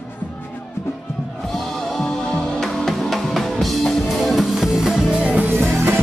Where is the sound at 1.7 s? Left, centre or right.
Centre.